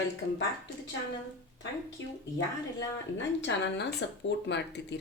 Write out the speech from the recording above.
Welcome back to the channel. Thank you ಯಾರೆಲ್ಲ ನನ್ನ ಚಾನಲ್ನ ಸಪೋರ್ಟ್ ಮಾಡ್ತಿದ್ದೀರಾ.